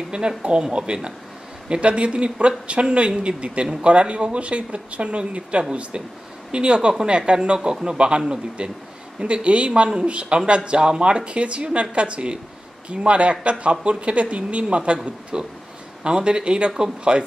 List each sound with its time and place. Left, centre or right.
0.4 s speech: right